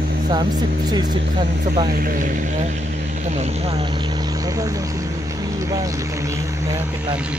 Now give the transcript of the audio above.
30-40 คันสบายเลยนะถนนทางแล้วก็ยังจะมีที่ว่างอยู่ตรงนี้นะเป็นลานดิน